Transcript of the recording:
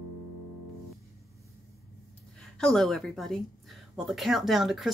Hello, everybody. Well, the countdown to